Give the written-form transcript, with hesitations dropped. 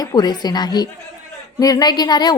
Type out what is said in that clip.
पुरेसे नाही. निर्णय घेणाऱ्या.